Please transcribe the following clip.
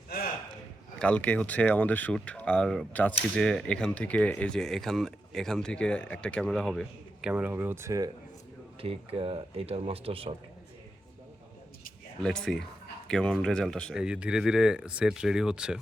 কালকে হচ্ছে আমাদের শ্যুট, আর চাচ্ছি যে এখান থেকে এই যে এখান থেকে একটা ক্যামেরা হবে হচ্ছে ঠিক এইটার master shot. Let's see কেমন রেজাল্ট আসে। এই যে ধীরে ধীরে সেট রেডি হচ্ছে।